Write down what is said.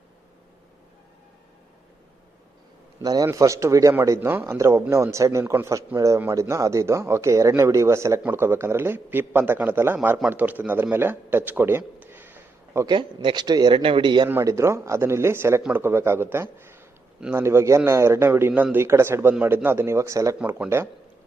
ನಾನೇನು first video ಮಾಡಿದ್ನೋ, ಅಂದರೆ ಒಬ್ಬನೇ ಒಂದು ಸೈಡ್ ನಿಂತ್ಕೊಂಡು ಫಸ್ಟ್ ವೀಡಿಯೋ ಮಾಡಿದ್ನೋ ಅದು ಇದು. ಓಕೆ, ಎರಡನೇ ವಿಡಿಯೋ ಇವಾಗ ಸೆಲೆಕ್ಟ್ ಮಾಡ್ಕೋಬೇಕಂದ್ರೆ ಅಲ್ಲಿ ಪಿಪ್ ಅಂತ ಕಾಣುತ್ತಲ್ಲ, ಮಾರ್ಕ್ ಮಾಡಿ ತೋರಿಸ್ತೀನಿ, ಅದ್ರ ಮೇಲೆ ಟಚ್ ಕೊಡಿ. ಓಕೆ, ನೆಕ್ಸ್ಟ್ ಎರಡನೇ ವಿಡಿಯೋ ಏನು ಮಾಡಿದ್ರು ಅದನ್ನ ಇಲ್ಲಿ ಸೆಲೆಕ್ಟ್ ಮಾಡ್ಕೋಬೇಕಾಗುತ್ತೆ. ನಾನು ಇವಾಗ ಏನು ಎರಡನೇ ವಿಡಿಯೋ ಇನ್ನೊಂದು ಈ ಕಡೆ ಸೈಡ್ ಬಂದು ಮಾಡಿದ್ನೋ ಅದನ್ನ ಇವಾಗ ಸೆಲೆಕ್ಟ್ ಮಾಡಿಕೊಂಡೆ.